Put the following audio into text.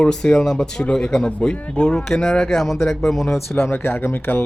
গরুর serial number ছিল 91। গরু কেনার আগে আমাদের একবার মনে হচ্ছিল আমরা কি আগামীকাল